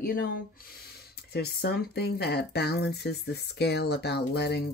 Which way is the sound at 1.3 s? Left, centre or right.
Left.